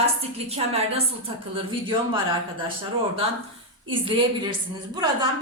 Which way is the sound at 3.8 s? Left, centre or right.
Centre.